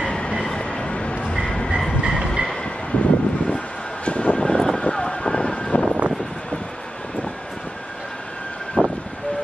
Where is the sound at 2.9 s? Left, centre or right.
Left.